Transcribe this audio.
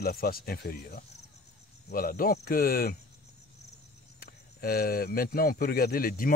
La face inférieure. Voilà, donc maintenant on peut regarder les dimensions.